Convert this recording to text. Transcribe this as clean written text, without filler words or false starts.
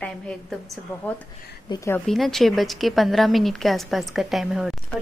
Time है एकदम से बहुत। देखिए अभी ना 6:15 के आसपास का टाइम है। और